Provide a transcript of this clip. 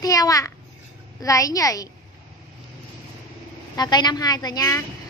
Theo ạ, gáy nhảy là cây 52 rồi nha.